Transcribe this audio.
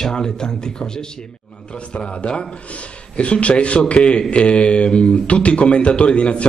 Tante cose assieme. Un'altra strada. È successo che tutti i commentatori di Nazione.